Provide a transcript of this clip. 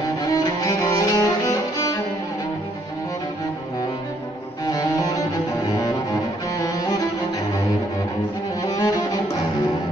(no speech)